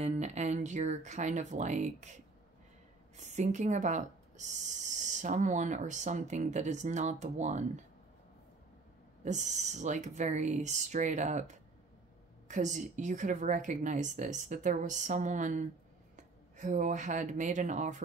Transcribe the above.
And you're kind of like thinking about someone or something that is not the one. This is like very straight up, because you could have recognized this, that there was someone who had made an offer.